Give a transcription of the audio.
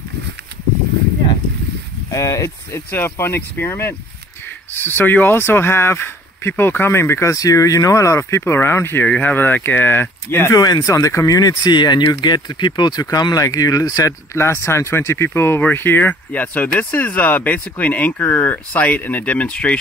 Yeah, it's a fun experiment. So you also have people coming because you know a lot of people around here. You have like a influence on the community, and you get people to come. Like you said last time, 20 people were here. Yeah, so this is basically an anchor site and a demonstration.